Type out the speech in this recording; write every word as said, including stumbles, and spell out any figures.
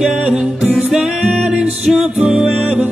Together, standing strong forever.